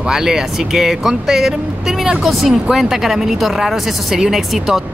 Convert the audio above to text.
¿Vale? Así que terminar con 50 caramelitos raros, eso sería un éxito.